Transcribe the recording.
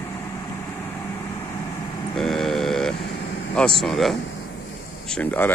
Az sonra şimdi ara.